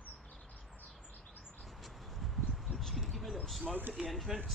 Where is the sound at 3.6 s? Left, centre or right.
Right.